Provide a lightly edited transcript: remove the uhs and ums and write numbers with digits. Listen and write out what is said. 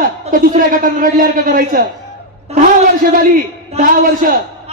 तर दुसऱ्या गटानं रडल्यासारखं करायचं. 10 वर्ष झाली, 10 वर्ष.